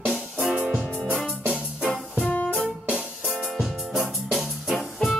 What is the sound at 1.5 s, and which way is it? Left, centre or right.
Music, right.